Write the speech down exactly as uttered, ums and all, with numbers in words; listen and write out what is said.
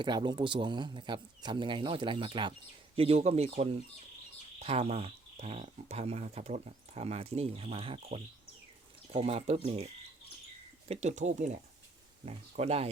กราบหลวงปู่สวงนะครับทำยังไงเนอกจะได้มากราบ อยู่ๆก็มีคน พามาพาพามาขับรถนะพามาที่นี่มาห้าคน พอมาปุ๊บนี่ ก็จุดธูปนี่แหละ นะก็ได้